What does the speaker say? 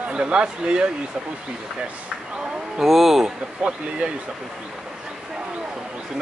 And the last layer is supposed to be the best. Ooh. The fourth layer is supposed to be the best. So for